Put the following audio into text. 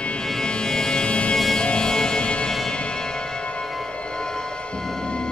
(no speech)